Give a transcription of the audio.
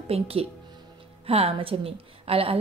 Pancake. Ha, macam ni. Ala-ala.